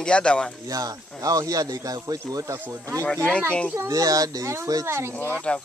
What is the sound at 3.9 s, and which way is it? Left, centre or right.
Speech, right.